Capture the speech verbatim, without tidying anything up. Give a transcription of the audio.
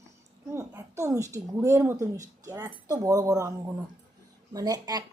হুম, এত মিষ্টি, গুড়ের মতো মিষ্টি, আর এত বড় বড় আমগুলো, মানে এক।